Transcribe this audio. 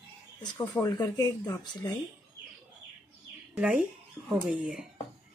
इसको फोल्ड करके एक दाब सिलाई हो गई है।